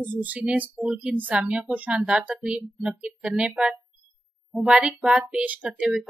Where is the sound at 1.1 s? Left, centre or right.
Right.